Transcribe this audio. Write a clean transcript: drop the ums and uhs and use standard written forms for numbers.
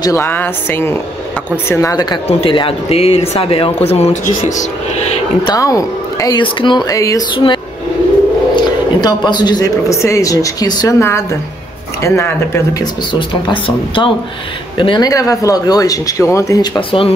De lá, sem acontecer nada com o telhado dele, sabe? É uma coisa muito difícil. Então, é isso que não é isso, né? Então eu posso dizer pra vocês, gente, que isso é nada. É nada perto do que as pessoas estão passando. Então, eu não ia nem gravar vlog hoje, gente, que ontem a gente passou a